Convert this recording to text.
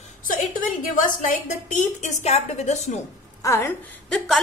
So it will give us like the teeth is capped with the snow, and the color.